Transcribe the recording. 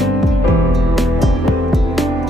(no speech)